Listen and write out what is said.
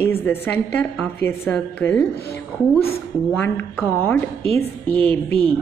Is the center of a circle whose one chord is AB.